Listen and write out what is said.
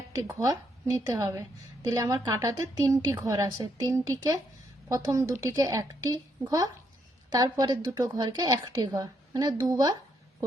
একটি ঘর নিতে হবে। দিলে আমার কাঁটাতে তিনটি ঘর আসে, তিনটিকে প্রথম দুটিকে একটি ঘর, তারপরে দুটো ঘরকে একটি ঘর, মানে দুবার।